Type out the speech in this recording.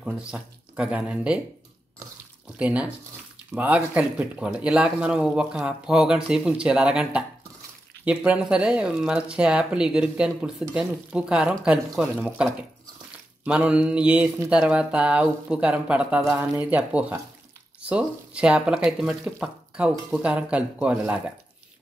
చక్కగానండి, ఓకేనా? బాగా కలిపి పెట్టుకోవాలి. ఇలాగ మనం ఒక పావు గంట సేపు ఉంచేయాలి, అరగంట. ఎప్పుడైనా సరే మన చేపలు ఎగురికి కానీ పులుసుకి కానీ ఉప్పు కారం కలుపుకోవాలండి ముక్కలకి. మనం వేసిన తర్వాత ఉప్పు కారం పడుతుందా అనేది అపోహ. సో చేపలకైతే మట్టుకు పక్కా ఉప్పు కారం కలుపుకోవాలి ఇలాగా.